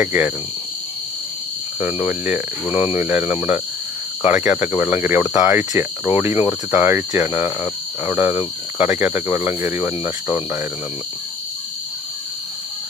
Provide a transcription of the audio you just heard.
ഒക്കെ ആയിരുന്നു. അതുകൊണ്ട് വലിയ ഗുണമൊന്നുമില്ലായിരുന്നു. നമ്മുടെ കടയ്ക്കകത്തൊക്കെ വെള്ളം കയറി. അവിടെ താഴ്ചയാണ്, റോഡിൽ നിന്ന് കുറച്ച് താഴ്ചയാണ് അവിടെ. അത് കടയ്ക്കകത്തൊക്കെ വെള്ളം കയറി വൻ നഷ്ടമുണ്ടായിരുന്നന്ന്.